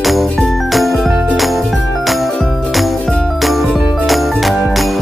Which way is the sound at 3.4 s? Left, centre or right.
Centre.